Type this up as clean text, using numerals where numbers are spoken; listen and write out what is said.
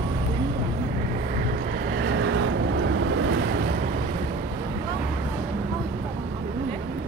(no speech)